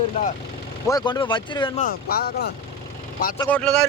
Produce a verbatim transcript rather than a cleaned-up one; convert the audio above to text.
போய் கொண்டு போய் வச்சிரு வேணுமா பார்க்கலாம். பச்சை கோட்டில் தான்.